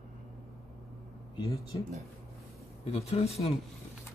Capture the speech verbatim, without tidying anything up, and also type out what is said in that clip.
이해했지? 네. 그래서 trans는.